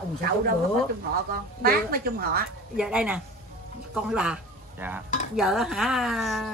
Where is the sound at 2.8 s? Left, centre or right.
Centre.